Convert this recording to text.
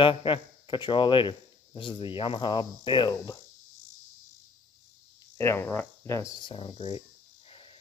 Yeah, catch you all later. This is the Yamaha build. It doesn't sound great.